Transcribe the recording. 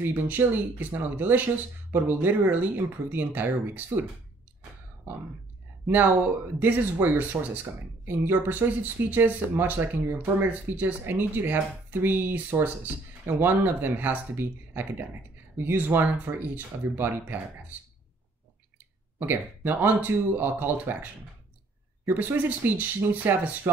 Bean chili is not only delicious, but will literally improve the entire week's food. Now, this is where your sources come in. In your persuasive speeches, much like in your informative speeches, I need you to have three sources, and one of them has to be academic. We use one for each of your body paragraphs. Okay, now on to a call to action. Your persuasive speech needs to have a strong